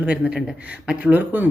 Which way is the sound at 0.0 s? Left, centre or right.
Right.